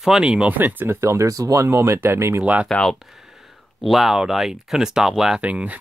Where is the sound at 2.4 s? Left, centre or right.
Right.